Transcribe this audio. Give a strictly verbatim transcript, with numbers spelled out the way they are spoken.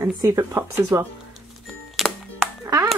And see if it pops as well. Ah!